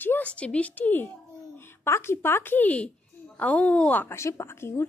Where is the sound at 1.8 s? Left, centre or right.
Left.